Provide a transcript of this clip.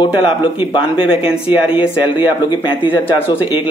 Total आप लोग की 92 वैकेंसी आ रही है। सैलरी आप लोग की 35,400 से 1